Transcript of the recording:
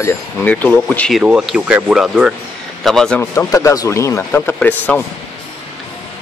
Olha, o Mirto Louco tirou aqui o carburador. Tá vazando tanta gasolina, tanta pressão.